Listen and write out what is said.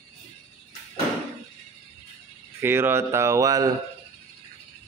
Khirata wal.